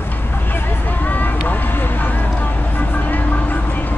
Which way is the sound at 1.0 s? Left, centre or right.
Left.